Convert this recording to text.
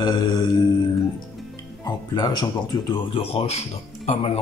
En plage, en bordure de roches, dans pas mal.